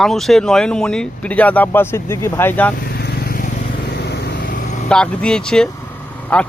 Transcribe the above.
মানুষের নয়নমণি পীরজাদা আব্বাস সিদ্দিকী ভাইজান ডাক দিয়েছে। আর